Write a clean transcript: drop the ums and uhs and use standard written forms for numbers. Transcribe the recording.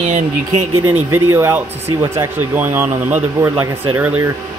And you can't get any video out to see what's actually going on on the motherboard, like I said earlier.